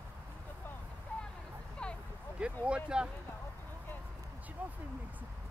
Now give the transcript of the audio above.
Get water.